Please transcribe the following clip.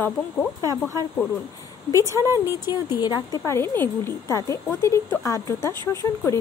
লবঙ্গ ব্যবহার করুন। বিছানার নিচেও দিয়ে রাখতে পারেন এগুলি, তাতে অতিরিক্ত আর্দ্রতা শোষণ করে।